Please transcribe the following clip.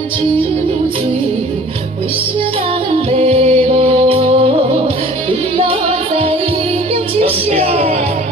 酒醉，为啥人迷无？槟榔在谢。